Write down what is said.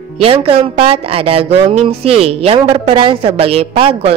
Yang keempat ada Go Min Si yang berperan sebagai Pak Gol.